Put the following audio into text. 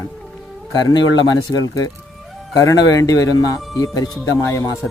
കരുണയുള്ള മനസ്സുകൾക്ക് കരുണ വേണ്ടി വരുന്ന ഈ പരിശുദ്ധമായ മാസത്തിൽ.